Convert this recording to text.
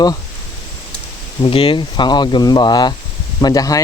เมื่อกี้ฟังออกอยู่มันบอกว่ามันจะให้